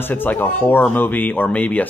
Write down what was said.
It's like a horror movie or maybe a